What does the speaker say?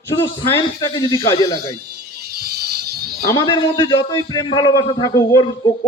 শুধু সায়েন্সটাকে যদি কাজে লাগাই। আমাদের মধ্যে যতই প্রেম ভালোবাসা থাকুক, ওর।